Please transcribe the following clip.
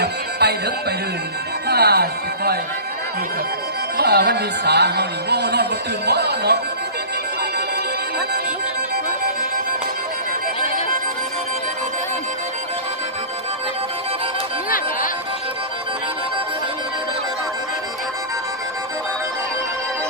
ไปเดิกไปดื่น มาสิค่อยอยู่กับว่าวันวิสาเฮานี่บ่นอนบ่ตื่นบ่เนาะ.